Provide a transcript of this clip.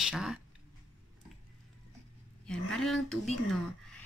Siya. Yan, para lang tubig, no?